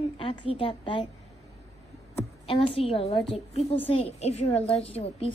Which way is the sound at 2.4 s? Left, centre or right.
Left.